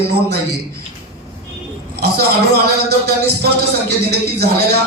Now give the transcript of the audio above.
नोंद नाहीये. असं आढळून आल्यानंतर त्यांनी स्पष्ट संकेत दिले की झालेल्या.